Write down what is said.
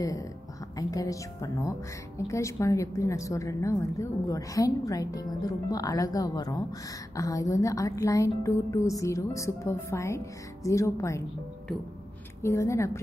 Encourage பண்ணும். Encourage பண்ண எப்படி நான் சொல்கிறேன்னா வந்து உங்களோட ஹேண்ட் ரைட்டிங் வந்து ரொம்ப அழகாக வரும். இது வந்து Artline 220 super fine 0.2. இது வந்து நான்.